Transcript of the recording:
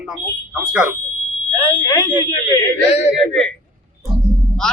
ఉన్నాము. నమస్కారం.